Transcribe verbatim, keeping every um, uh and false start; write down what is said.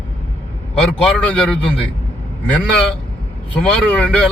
వారు కోరడం జరుగుతుంది. నిన్న సుమారు రెండు వేల.